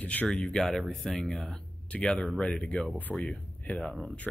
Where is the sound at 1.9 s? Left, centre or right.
Centre.